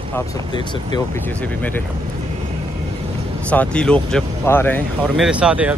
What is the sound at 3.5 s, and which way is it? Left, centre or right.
Speech, centre.